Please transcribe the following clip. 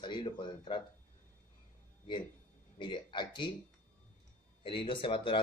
Al hilo con el trato. Bien, mire, aquí el hilo se va atorando.